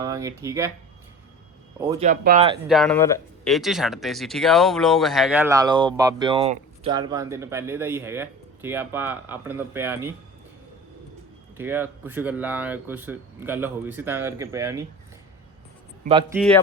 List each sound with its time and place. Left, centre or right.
0.0 s speech: centre
1.8 s speech: centre
2.0 s speech: centre
2.6 s speech: centre
11.5 s speech: centre
16.0 s speech: centre